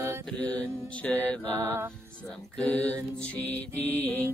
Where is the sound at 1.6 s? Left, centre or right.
Right.